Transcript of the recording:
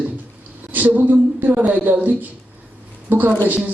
İşte bugün bir araya geldik. Bu kardeşimiz.